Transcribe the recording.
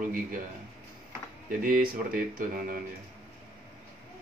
GB. Jadi seperti itu teman-teman ya.